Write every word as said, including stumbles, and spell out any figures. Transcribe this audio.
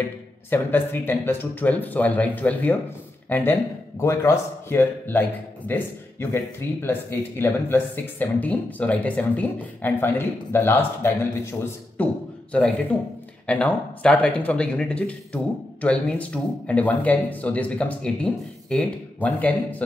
seven plus three, ten plus two, twelve. So I'll write twelve here and then go across here like this. You get three plus eight, eleven plus six, seventeen. So write a seventeen, and finally the last diagonal which shows two. So write a two. And now start writing from the unit digit two. twelve means two and a one carry. So this becomes eighteen, eight, one carry. So